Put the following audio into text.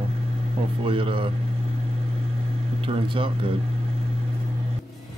Hopefully it turns out good.